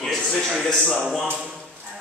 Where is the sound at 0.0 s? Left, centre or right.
Centre.